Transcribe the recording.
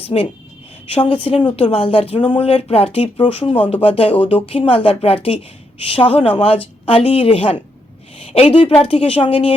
ইয়াসমিন। সঙ্গে ছিলেন উত্তর মালদার তৃণমূলের প্রার্থী প্রসূন বন্দ্যোপাধ্যায় ও দক্ষিণ মালদার প্রার্থী শাহনওয়াজ আলী রেহান। এই দুই প্রার্থীকে সঙ্গে নিয়ে।